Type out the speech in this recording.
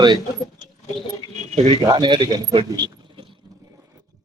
सगळी घाण या ठिकाणी पडली.